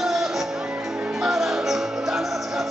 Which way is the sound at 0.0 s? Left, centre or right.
Centre.